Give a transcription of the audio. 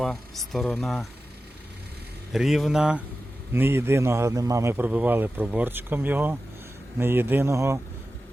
Сторона рівна, ні єдиного нема, ми пробивали проборчиком його, ні єдиного.